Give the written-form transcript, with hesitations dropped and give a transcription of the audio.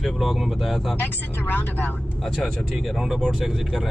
Vlog में बताया था। Exit the roundabout. अच्छा, ठीक है, राउंड अबाउट से एग्जिट कर रहे हैं।